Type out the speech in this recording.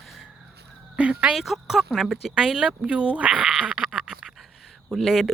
ไอคอกๆ นะ บ่ใจ้ I love you อู้เล่น